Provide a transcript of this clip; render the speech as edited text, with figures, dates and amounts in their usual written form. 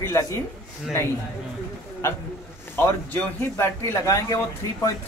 लगी नहीं है। अब और जो ही बैटरी लगाएंगे वो 3.3।